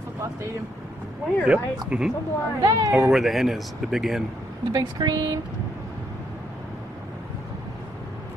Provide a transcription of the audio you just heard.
Football stadium. Where? Yep. Mm-hmm. So blind. There. Over where the N is, the big N. The big screen.